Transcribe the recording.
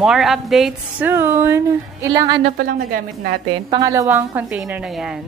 More updates soon! Ilang ano pa lang nagamit natin. Pangalawang container na yan.